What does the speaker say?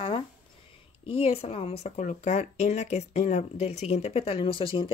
Y esa la vamos a colocar en la que es en la del siguiente pétalo, en nuestro siguiente.